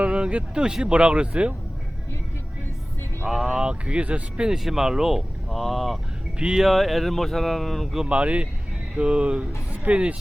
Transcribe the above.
게 뜻이 뭐라 그랬어요? Beautiful city. 아, 그게 저 Spanish 말로, 아, 비야 에르모사라는 그 말이 그 Spanish.